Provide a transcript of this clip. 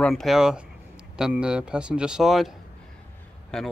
Run power down the passenger side and